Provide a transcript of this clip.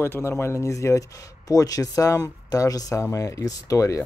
Этого нормально не сделать. По часам та же самая история.